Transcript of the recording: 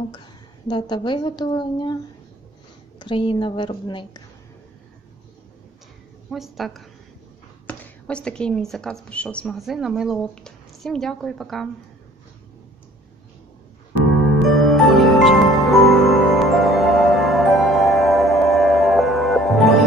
Дата виготовлення, країна-виробник. Ось так. Ось такий мій заказ прийшов з магазину Мило Опт. Всім дякую, пока.